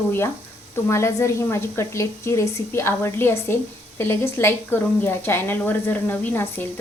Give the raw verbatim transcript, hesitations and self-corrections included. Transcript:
घेऊया. तुम्हाला जर ही माझी कटलेटची रेसिपी आवडली असेल तर लगेच लाईक करून घ्या. चॅनलवर जर नवीन असेल.